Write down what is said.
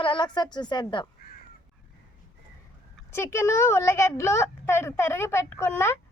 ఒకసారి చూసేద్దాం. చికెను, ఉల్లగడ్డలు తరిగి పెట్టుకున్న.